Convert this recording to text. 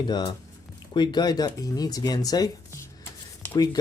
Quick Guide'a i nic więcej. Quick.